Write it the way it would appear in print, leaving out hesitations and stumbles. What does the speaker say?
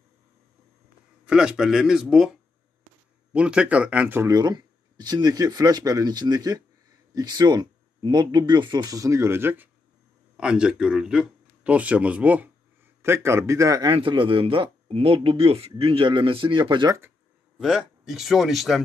Flash belleğimiz bu. Bunu tekrar enterlıyorum. İçindeki flash belleğin içindeki Xeon modlu BIOS dosyasını görecek. Ancak görüldü. Dosyamız bu. Tekrar bir daha enterladığımda modlu BIOS güncellemesini yapacak ve Xeon işlem.